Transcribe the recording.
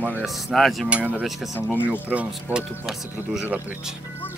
Morali da se snađemo i onda već kad sam glumio u prvom spotu, pa se produžila priča.